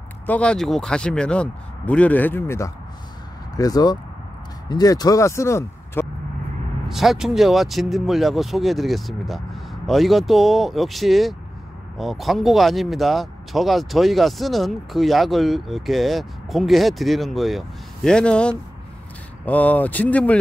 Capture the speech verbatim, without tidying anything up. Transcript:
떠가지고 가시면은 무료로 해줍니다. 그래서 이제 저희가 쓰는 살충제와 진딧물약을 소개해 드리겠습니다. 어, 이건 또 역시 어, 광고가 아닙니다. 저가, 저희가 쓰는 그 약을 이렇게 공개해 드리는 거예요. 얘는 어, 진딧물.